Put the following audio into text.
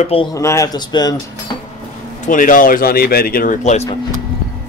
And I have to spend $20 on eBay to get a replacement.